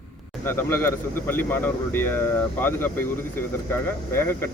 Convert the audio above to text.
தமிழக அரசு வந்து பள்ளி மாணவர்களுடைய பாதுகாப்பை உறுதி செய்வதற்காக வேக.